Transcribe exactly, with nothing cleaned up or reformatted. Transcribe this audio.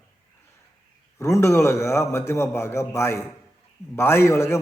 ರುಂಡದೊಳಗೆ ಮಧ್ಯಮ ಭಾಗ ಬಾಯಿ, ಬಾಯಿಯೊಳಗೆ.